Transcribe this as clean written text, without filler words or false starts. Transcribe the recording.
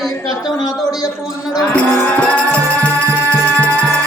కష్టం నాతోటి చెప్పు అన్నాడు.